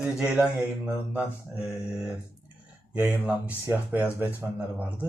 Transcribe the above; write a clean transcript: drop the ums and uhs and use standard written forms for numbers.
Ceylan Yayınlarından yayınlanmış siyah beyaz Batman'ler vardı.